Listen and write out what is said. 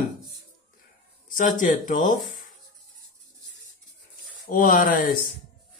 Sachet of ORS.